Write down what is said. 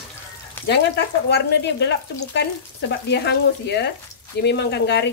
Jangan takut warna dia gelap tu bukan sebab dia hangus ya. Dia memang kan garing.